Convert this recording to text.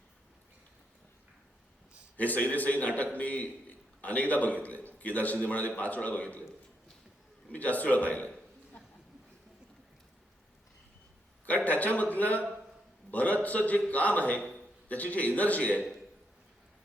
हे सही रे सही नाटक मी अनेकदा बघितले. केदार शिंदे म्हणाले 5 वेळा बघितले, मी जास्त वेळा पाहिले, कारण त्याच्यामधलं भरतचं जे काम आहे, त्याची जी एनर्जी आहे.